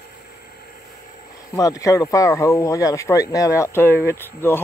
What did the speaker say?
My Dakota fire hole, I got to straighten that out too. It's the